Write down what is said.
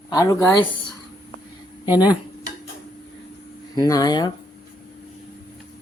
Aru guys, ena naya.